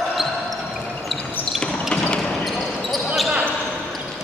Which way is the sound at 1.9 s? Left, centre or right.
Left.